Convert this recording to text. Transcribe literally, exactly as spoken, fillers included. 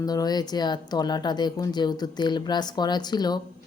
সুন্দর হয়েছে। আর তলাটা দেখুন, যেহেতু তেল ব্রাশ করা ছিল।